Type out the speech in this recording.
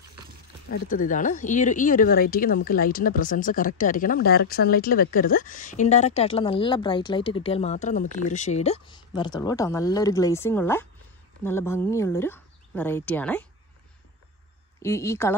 അടുത്തത് ഇതാണ്. ഈ ഒരു വെറൈറ്റിക്ക് നമുക്ക് ലൈറ്റിന്റെ പ്രസൻസ് കറക്റ്റ് ആയിരിക്കണം. ഡയറക്റ്റ് സൺലൈറ്റിൽ വെക്കരുത്. ഇൻഡയറക്റ്റ് ആയിട്ടുള്ള നല്ല ബ്രൈറ്റ് ലൈറ്റ് കിട്ടിയാൽ മാത്രമേ നമുക്ക് ഈ ഒരു ഷെയ്ഡ് വരത്തുള്ളൂ കേട്ടോ. നല്ലൊരു ഗ്ലേസിംഗ് ഉള്ള നല്ല ഭംഗിയുള്ളൊരു വെറൈറ്റിയാണേ. ഈ കളർ.